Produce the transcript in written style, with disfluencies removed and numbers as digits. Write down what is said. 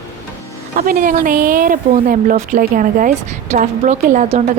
അപ്പോൾ ഇനി ഞങ്ങൾ നേരെ പോകുന്ന എംലോഫ്റ്റിലേക്കാണ് guys. Traffic block ഇല്ലാത്തതുകൊണ്ട്.